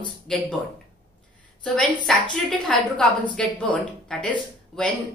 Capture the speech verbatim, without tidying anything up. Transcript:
Get burnt. So when saturated hydrocarbons get burnt, that is when